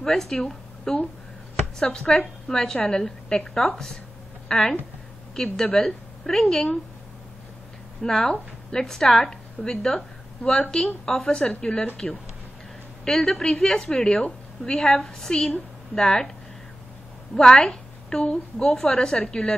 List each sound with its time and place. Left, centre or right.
0.0 s a woman's voice: centre
8.0 s a woman's voice: centre
17.4 s a woman's voice: centre